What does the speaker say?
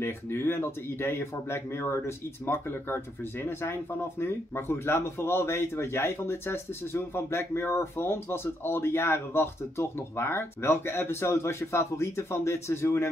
ligt nu. En dat de ideeën voor Black Mirror dus iets makkelijker te verzinnen zijn vanaf nu. Maar goed, laat me vooral weten wat jij van dit zesde seizoen van Black Mirror vond. Was het al die jaren wachten toch nog waard? Welke episode was je favoriete van dit seizoen en